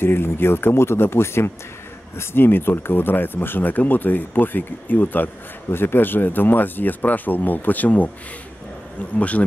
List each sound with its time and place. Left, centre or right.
0.0 s speech: left
2.1 s speech: left
5.7 s speech: left
9.1 s a man's voice: left